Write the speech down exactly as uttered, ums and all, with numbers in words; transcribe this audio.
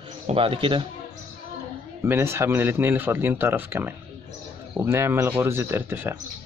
وبعد كده بنسحب من الاتنين اللي فاضلين طرف كمان، وبنعمل غرزة ارتفاع.